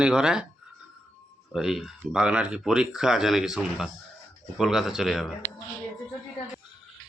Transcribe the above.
ঘরে ওই বাগনার কি পরীক্ষা আছে নাকি সোমবার, কলকাতা চলে যাবে।